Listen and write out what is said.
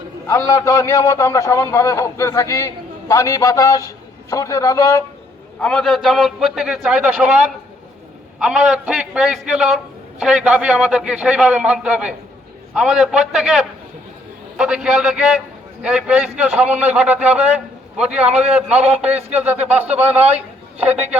আল্লাহর দেওয়া নিয়ামত আমরা সমানভাবে ভোগ করে থাকি। পানি, বাতাস, সূর্যের আলো আমাদের যেমন প্রত্যেকের চাহিদা সমান, আমাদের ঠিক পে স্কেলের সেই দাবি আমাদেরকে সেইভাবে মানতে হবে। আমাদের প্রত্যেকের প্রতি খেয়াল রেখে এই পে স্কেল সমন্বয় ঘটাতে হবে। ঘটিয়ে আমাদের নবম পে স্কেল যাতে বাস্তবায়ন হয় সেদিকে।